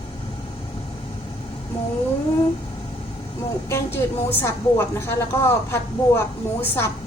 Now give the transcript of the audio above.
หมูแกงจืดหมูสับบวบนะคะ แล้วก็ผัดบวบหมูสับ